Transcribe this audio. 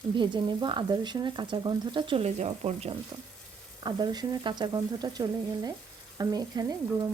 ভেজে নেব আদা রসুনের কাঁচা গন্ধটা চলে যাওয়া পর্যন্ত। আদা রসুনের কাঁচা গন্ধটা চলে গেলে আমি এখানে গুঁড়ো।